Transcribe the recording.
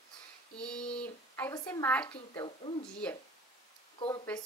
E aí você marca então um dia com o pessoal.